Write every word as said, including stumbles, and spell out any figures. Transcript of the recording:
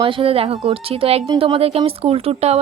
তোমাদের সাথে দেখা করছি। তো একদিন তোমাদেরকে আমি স্কুল ট্যুরটা আবার।